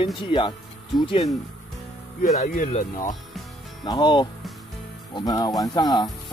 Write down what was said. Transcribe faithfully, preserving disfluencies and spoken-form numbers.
天气啊，逐渐越来越冷哦。然后我们啊晚上啊。